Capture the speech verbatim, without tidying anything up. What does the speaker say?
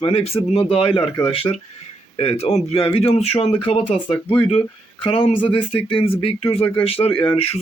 Hepsi buna dahil arkadaşlar. Evet, yani videomuz şu anda kaba taslak buydu. Kanalımıza desteklerinizi bekliyoruz arkadaşlar. Yani şu